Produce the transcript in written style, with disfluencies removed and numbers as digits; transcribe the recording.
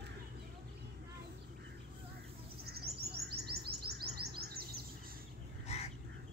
(no speech)